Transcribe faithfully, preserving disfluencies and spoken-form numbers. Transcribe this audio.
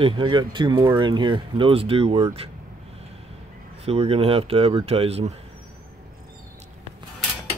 I got two more in here. Those do work. So we're gonna have to advertise them.